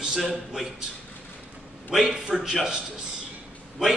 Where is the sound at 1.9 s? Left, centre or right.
Centre.